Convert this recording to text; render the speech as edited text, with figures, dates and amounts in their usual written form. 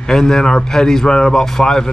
And then our petty's right at about 5.